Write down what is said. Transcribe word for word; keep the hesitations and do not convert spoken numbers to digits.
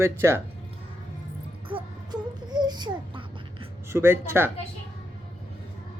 शुभेच्छा. खूप शुभेच्छा.